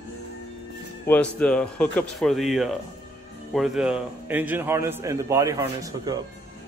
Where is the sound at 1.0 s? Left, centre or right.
Centre.